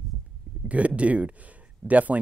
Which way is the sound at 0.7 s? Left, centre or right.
Right.